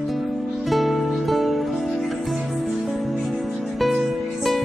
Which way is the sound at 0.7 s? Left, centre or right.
Centre.